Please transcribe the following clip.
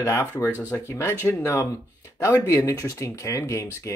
Afterwards, I was like, imagine that would be an interesting CanGames game.